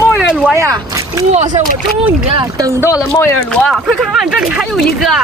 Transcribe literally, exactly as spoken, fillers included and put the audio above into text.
猫眼螺呀！哇塞，我终于啊等到了猫眼螺，快看看这里还有一个。